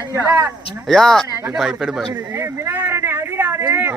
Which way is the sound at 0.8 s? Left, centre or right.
Centre.